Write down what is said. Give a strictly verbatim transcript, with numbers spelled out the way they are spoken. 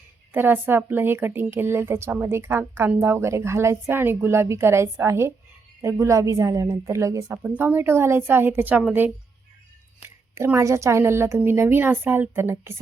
तर असं आपलं हे कटिंग केलेलं आहे, त्याच्यामध्ये का कांदा वगैरे घालायचं आणि गुलाबी करायचं आहे. तर गुलाबी झाल्यानंतर लगेच आपण टोमॅटो घालायचा आहे त्याच्यामध्ये. तर माझ्या चॅनलला तुम्ही नवीन असाल तर नक्की.